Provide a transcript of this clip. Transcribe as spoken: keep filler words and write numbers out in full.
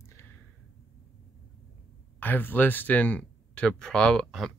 I've listened to prob-, um,